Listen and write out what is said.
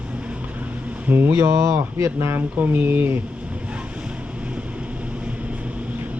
หมูยอเวียดนามก็มี